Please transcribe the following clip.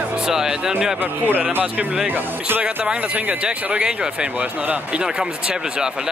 Så den her nye iPad Pro der, den er faktisk rimelig lækker. Så ved jeg godt, der er mange, der tænker, Jax, er du ikke Android-fanboy og sådan noget der? Ikke når det kommer til tablets i hvert fald.